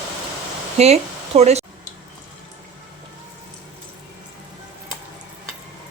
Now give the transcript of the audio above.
हे थोडे.